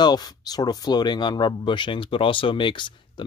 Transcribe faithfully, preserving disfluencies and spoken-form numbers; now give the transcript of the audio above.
Sort of floating on rubber bushings, but also makes the